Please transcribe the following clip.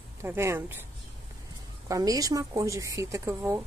Tá vendo? Com a mesma cor de fita que eu vou